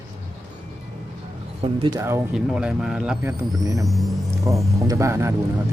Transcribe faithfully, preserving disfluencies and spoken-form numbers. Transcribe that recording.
คนที่จะเอาหินเอาอะไรมารับเนี่ยตรงจุดนี้นะ ก็คงจะบ้าน่าดูนะครับ